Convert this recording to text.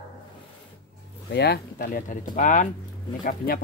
Oke ya, kita lihat dari depan. Ini kabelnya.